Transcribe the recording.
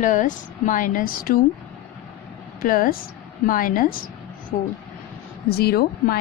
Plus minus 2 plus minus 4, 0।